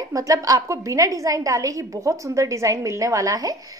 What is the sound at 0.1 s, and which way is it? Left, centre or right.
A woman's voice, right.